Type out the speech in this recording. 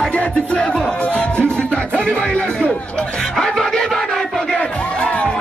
I get the flavor. Everybody, let's go. I forgive and I forget.